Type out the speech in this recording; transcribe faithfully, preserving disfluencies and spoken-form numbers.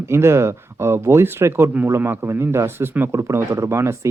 இந்த voice record மூலமாக வந்து இந்த அஸ்வெசும கொடுப்பனவு தொடர்பான.